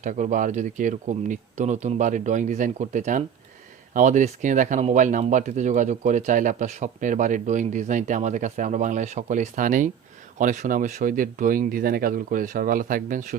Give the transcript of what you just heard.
করবো। আর যদি কেউ এরকম নিত্য নতুন বাড়ির ড্রয়িং ডিজাইন করতে চান, আমাদের স্ক্রিনে দেখানো মোবাইল নাম্বারটিতে যোগাযোগ করে চাইলে আপনার স্বপ্নের বাড়ির ড্রয়িং ডিজাইনটি আমাদের কাছে, আমরা বাংলাদেশের সকল স্থানেই অনেক সুনামের সহিত ড্রয়িং ডিজাইনের কাজগুলো করে। সবাই ভালো থাকবেন, সুস্থ।